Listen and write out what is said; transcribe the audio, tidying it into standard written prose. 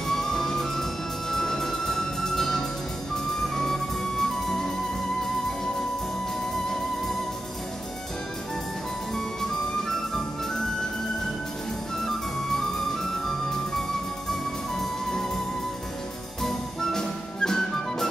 (no speech)